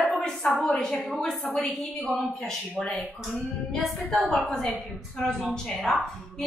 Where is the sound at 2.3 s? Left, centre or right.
Centre.